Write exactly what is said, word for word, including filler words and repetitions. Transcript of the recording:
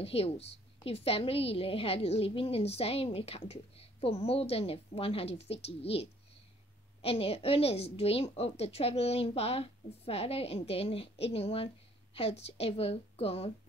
Hills. His family had lived in the same country for more than one hundred fifty years, and Ernest dreamed of the traveling far farther than anyone had ever gone.